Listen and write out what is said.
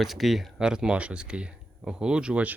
Артмашевський охолоджувач.